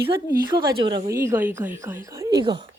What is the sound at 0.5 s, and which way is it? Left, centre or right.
Speech, centre.